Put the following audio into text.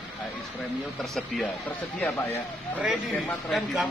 HX Premio tersedia. Tersedia Pak ya. Ready. Dan ready.